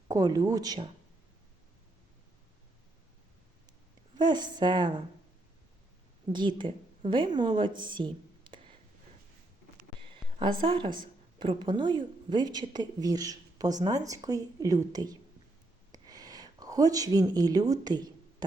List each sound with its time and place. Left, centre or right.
0.1 s a woman's voice: centre
4.2 s a woman's voice: centre
6.3 s a woman's voice: centre
10.0 s a woman's voice: centre
15.9 s a sound: centre